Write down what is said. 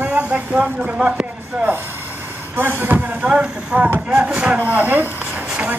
Next time you'll get knocked out yourself. First thing I'm going to do is control the gases over my head. So they